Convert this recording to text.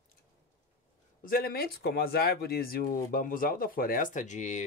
Os elementos como as árvores e o bambuzal da floresta de